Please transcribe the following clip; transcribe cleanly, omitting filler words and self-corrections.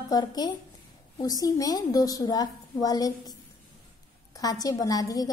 करके उसी में दो सुराख वाले खांचे बना दिए।